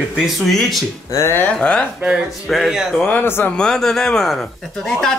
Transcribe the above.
Tem suíte. É. Hã? Espertona essa Amanda, né, mano? Eu tô deitado.